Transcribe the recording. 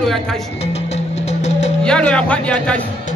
Ya tashi, yaro ya faɗi ya tashi.